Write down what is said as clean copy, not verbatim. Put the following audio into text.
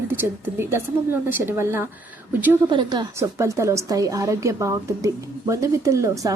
చెందుతుంది. దశమంలో ఉన్న శని వలన ఉద్యోగపరంగా సుఫలితాలు వస్తాయి. ఆరోగ్యం బాగుంటుంది. బంధుమిత్రుల్లో.